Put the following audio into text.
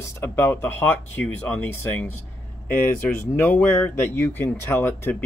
About the Hotcues on these things is there's nowhere that you can tell it to